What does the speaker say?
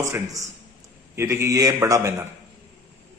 Friends, ये देखिए, ये है बड़ा बैनर।